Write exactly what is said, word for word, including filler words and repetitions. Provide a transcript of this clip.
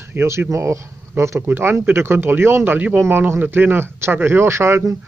Hier sieht man auch, läuft er gut an. Bitte kontrollieren, dann lieber mal noch eine kleine Zacke höher schalten.